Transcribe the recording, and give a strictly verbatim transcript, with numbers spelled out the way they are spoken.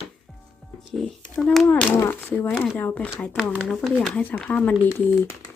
โอเคก็ได้ว่าเราอะซื้อไว้อาจจะเอาไปขายต่อไงเราก็เลยอยากให้สภาพมันดี